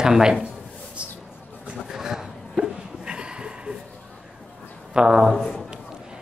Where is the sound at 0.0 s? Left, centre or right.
Centre.